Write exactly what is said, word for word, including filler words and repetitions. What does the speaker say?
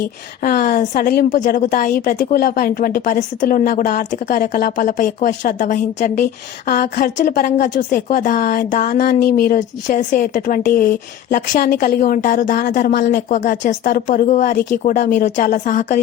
ఆ, సడలింపు జరుగుతాయి. ప్రతికూలమైనటువంటి పరిస్థితులు ఉన్నా కూడా ఆర్థిక కార్యకలాపాలపై ఎక్కువ శ్రద్ధ వహించండి. ఆ ఖర్చుల పరంగా చూస్తే ఎక్కువ దా దానాన్ని మీరు చేసేటటువంటి లక్ష్యాన్ని కలిగి ఉంటారు. దాన ధర్మాలను ఎక్కువగా చేస్తారు. పొరుగు వారికి కూడా మీరు చాలా సహకరి.